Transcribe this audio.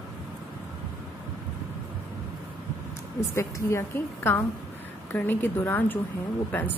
इस बैक्टीरिया के काम करने के दौरान जो है वो।